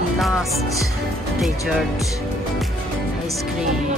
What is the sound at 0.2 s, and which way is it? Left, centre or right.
Music, centre.